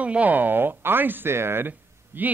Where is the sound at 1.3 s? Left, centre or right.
Right.